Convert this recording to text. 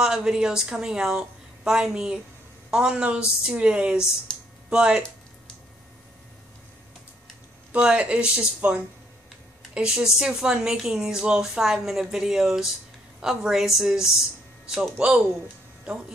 Of videos coming out by me on those 2 days, but it's just fun. It's just too fun making these little 5-minute videos of races. So, whoa, don't.